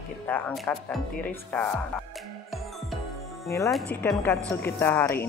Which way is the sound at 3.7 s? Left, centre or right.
Centre.